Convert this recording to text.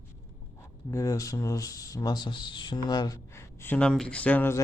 Görüyorsunuz masa şunlar, şundan bilgisayarın.